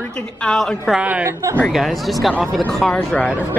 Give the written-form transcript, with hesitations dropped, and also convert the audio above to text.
Freaking out and crying. All right guys, just got off of the Cars ride.